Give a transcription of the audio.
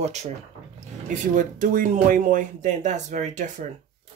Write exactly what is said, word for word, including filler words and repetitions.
Watery. If you were doing moi moi, then that's very different.